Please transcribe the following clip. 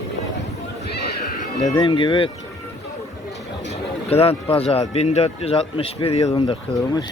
Dediğim gibi Grand Pazar 1461 yılında kurulmuş.